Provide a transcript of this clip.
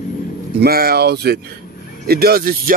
Miles. It does its job.